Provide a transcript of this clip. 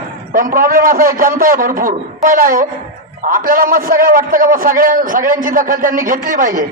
पण प्रॉब्लेम असा आहे, जनता आहे भरपूर पहिला आहे. आपल्याला मत सगळं वाटतं का बा सगळ्यांची दखल त्यांनी घेतली पाहिजे.